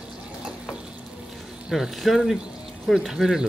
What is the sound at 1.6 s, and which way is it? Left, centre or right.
Speech, centre.